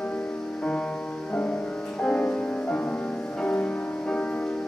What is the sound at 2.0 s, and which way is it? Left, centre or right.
Music, centre.